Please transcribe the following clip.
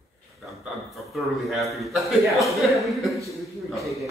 I'm thoroughly happy with that. Yeah, we can retake it.